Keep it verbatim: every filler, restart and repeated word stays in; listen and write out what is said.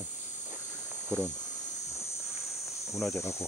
그런 문화재라고.